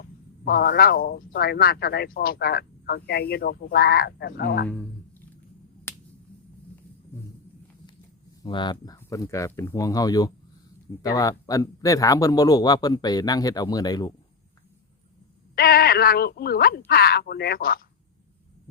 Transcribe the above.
พ่อเราซอยมาเท่าใดพ่อก็เข้าใจอยู่ดอกลูกหลาแต่เราว่า ว่าเพิ่นก็เป็นห่วงเฮาอยู่ แต่ว่าอันได้ถามเพิ่นบ่ลูกว่าเพิ่นไปนั่งเฮ็ดเอามื้อใดลูก แต่หลังมือวันพระพุ่นแหละพ่อ